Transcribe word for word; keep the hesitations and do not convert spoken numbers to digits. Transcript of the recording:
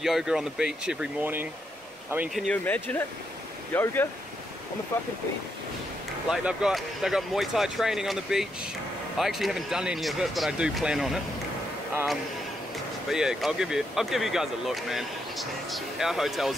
Yoga on the beach every morning. I mean, can you imagine it? Yoga on the fucking beach. Like they've got they've got Muay Thai training on the beach. I actually haven't done any of it, but I do plan on it. Um, but yeah, I'll give you I'll give you guys a look, man. Our hotel's